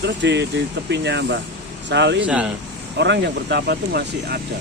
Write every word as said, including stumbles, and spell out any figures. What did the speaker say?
Terus di, di tepinya Mbah Sahal ini Sahal. Orang yang bertapa itu masih ada.